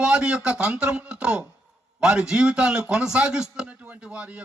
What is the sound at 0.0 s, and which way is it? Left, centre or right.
A man's voice, centre.